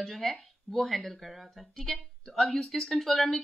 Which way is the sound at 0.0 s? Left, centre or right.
Centre.